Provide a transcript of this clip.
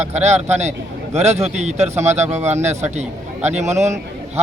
खऱ्या अर्थाने गरज होती इतर समाजाबरोबर आणण्यासाठी आणि म्हणून हा.